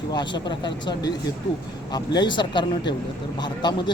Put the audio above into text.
किंवा अशा प्रकारचा हेतू आपल्याही सरकारनं ठेवलं तर भारतामध्ये.